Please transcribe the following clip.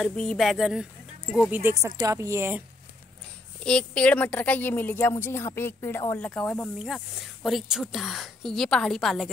अरबी, बैगन, गोभी देख सकते हो आप। ये है एक पेड़ मटर का, ये मिल गया मुझे। यहाँ पे एक पेड़ और लगा हुआ है मम्मी का, और एक छोटा ये पहाड़ी पालक है।